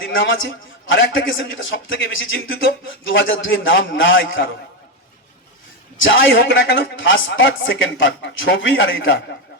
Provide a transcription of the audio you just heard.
নাম আছে। আর একটা কেস যেটা সব থেকে বেশি চিন্তিত, 2002 নাম নাই কারো। যাই হোক না কেন, first part second part, ছবি আর এটা।